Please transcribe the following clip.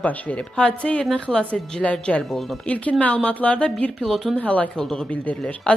Baş verib. Hadisə yerinə xilasedicilər cəlb olunub. İlkin məlumatlarda bir pilotun həlak olduğu bildirilir.